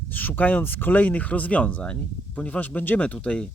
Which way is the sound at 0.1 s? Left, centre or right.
Left.